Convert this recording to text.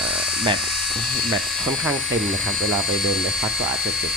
แบตค่อนข้างเต็มนะครับ เวลาไปโดนใบพัดก็อาจจะเจ็บ